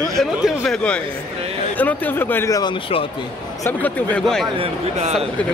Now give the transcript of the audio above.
Eu não tenho vergonha. Eu não tenho vergonha de gravar no shopping. Sabe o que eu tenho vergonha? Cuidado. Sabe o que eu tenho vergonha?